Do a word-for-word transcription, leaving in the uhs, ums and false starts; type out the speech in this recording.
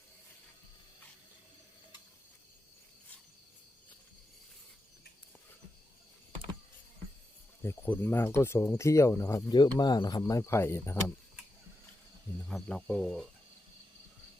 แต่ขนมาก็สองเที่ยวนะครับ เยอะมากนะครับ ไม้ไผ่นะครับ นี่นะครับ เราก็